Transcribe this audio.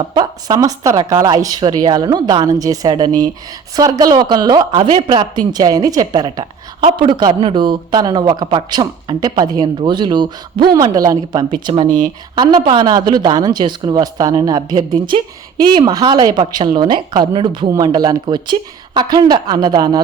తప్ప సమస్త రకాల ఐశ్వర్యాలను దానం చేశాడని, స్వర్గలోకంలో అవే ప్రాప్తించాయని చెప్పారట. అప్పుడు కర్ణుడు తనను ఒక పక్షం అంటే 15 రోజులు భూమండలానికి పంపించమని, అన్నపానాదులు దానం చేసుకుని వస్తానని అభ్యర్థించి ఈ మహాలయ పక్షంలోనే కర్ణుడు భూమండలానికి వచ్చి అఖండ అన్నదానాలు.